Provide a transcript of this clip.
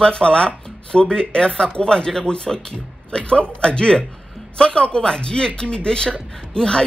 Vai falar sobre essa covardia que aconteceu aqui. Isso aqui foi uma covardia. Só que é uma covardia que me deixa enraivado.